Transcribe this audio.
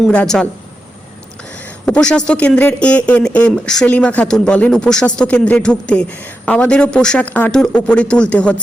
নোংরা জল। উপস্বাস্থ্য কেন্দ্রের ANM Selima Khatun বলেন, উপস্বাস্থ্য কেন্দ্রে ঢুকতে আমাদেরও পোশাক হাঁটুর ওপরে তুলতে হচ্ছে।